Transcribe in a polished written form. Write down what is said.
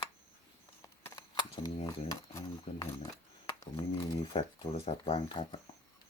ทำยังไงจะให้เพื่อนเห็นนะผมไม่มีแฟลชโทรศัพท์วางทับอะ